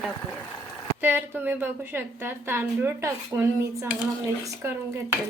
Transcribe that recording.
टाकूया. तर तुम्ही बघू शकता, तांदूळ टाकून मी चांगला मिक्स करून घेतलेला.